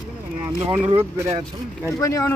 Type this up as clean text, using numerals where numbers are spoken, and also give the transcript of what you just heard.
हामीले अनुरोध गरेका छौँ। पनि।